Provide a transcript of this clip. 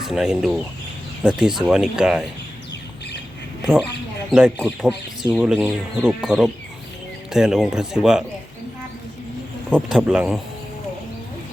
สนาฮินดู ลัทธิศิวานิกาย เพราะได้ขุดพบศิวลึงรูปเคารพ แทนองค์พระศิวะ พบทับหลัง